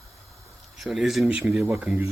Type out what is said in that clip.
Şöyle ezilmiş mi diye bakın güzel.